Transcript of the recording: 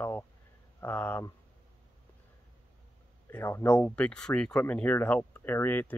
So, you know, no big free equipment here to help aerate.